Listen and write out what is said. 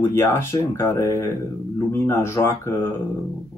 Uriașe în care lumina joacă.